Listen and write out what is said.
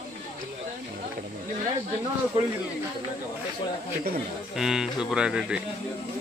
കിട്ടുന്നുണ്ടോ? സൂപ്പറായിട്ട് കിട്ടി.